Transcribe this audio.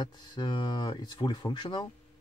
It's fully functional.